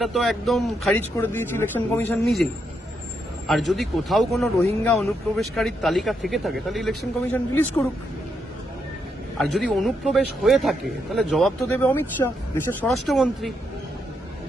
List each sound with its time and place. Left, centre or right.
0.0 s a man's voice: centre
3.4 s a man's voice: centre
9.4 s a man's voice: centre